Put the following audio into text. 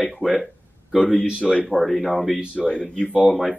I quit, go to a UCLA party, now I'm at UCLA, then you follow my